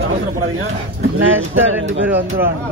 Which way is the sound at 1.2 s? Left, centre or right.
Right.